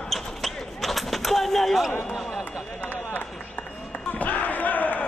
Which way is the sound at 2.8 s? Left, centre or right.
Left.